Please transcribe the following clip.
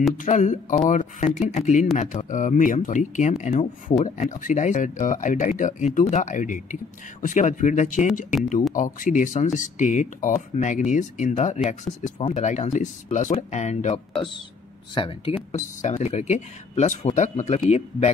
Neutral और Franklin and clean method medium sorry KMnO4 and oxidize iodide into the iodate, ठीक है। उसके बाद फिर the change into oxidation state of manganese in the reaction is from the right answer is +4 and +7, ठीक है, +7 से लेकर के +4 तक, मतलब कि ये बैक।